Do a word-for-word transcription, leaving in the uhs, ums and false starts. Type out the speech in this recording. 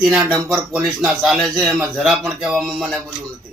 Dumper પોલીસના ચાલે છે, એમાં જરા પણ કહેવામાં મને બોલવું નથી.